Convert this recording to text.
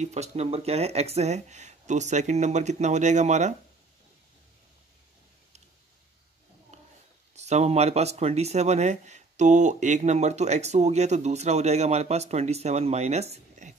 First number क्या है, x है, तो सेकंड नंबर कितना हो जाएगा हमारा, सम हमारे पास 27 है, तो एक नंबर तो x हो गया, तो दूसरा हो जाएगा हमारे पास 27 माइनस x।